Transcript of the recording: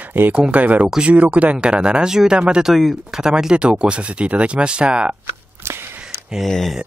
今回は66段から70段までという塊で投稿させていただきました。